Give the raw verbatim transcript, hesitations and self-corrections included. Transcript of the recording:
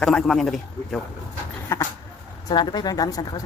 Katumaan ko mamayang gabi. Joke. Sarado pa eh, pero ang dami Santa Claus.